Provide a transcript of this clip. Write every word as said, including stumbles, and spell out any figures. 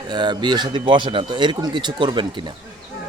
বিয়ে শাদী বসে না, তো এরকম কিছু করবেন কিনা?